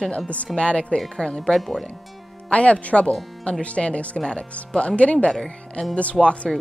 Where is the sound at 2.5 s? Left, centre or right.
Left.